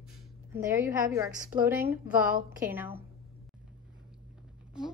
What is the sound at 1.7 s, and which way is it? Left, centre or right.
Speech, centre.